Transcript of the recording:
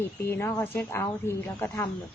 4 ปีเนาะก็ check out ทีแล้วก็ทำแบบ